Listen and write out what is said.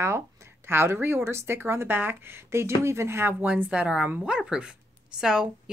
How to reorder sticker on the back. They do even have ones that are waterproof. So,